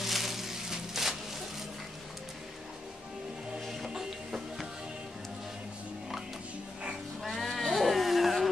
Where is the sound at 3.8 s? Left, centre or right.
Centre.